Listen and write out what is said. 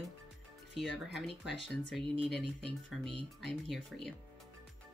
If you ever have any questions or you need anything from me, I'm here for you.